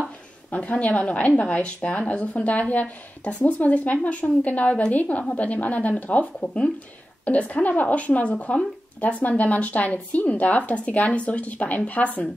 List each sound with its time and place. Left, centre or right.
0.6 s a woman's voice: left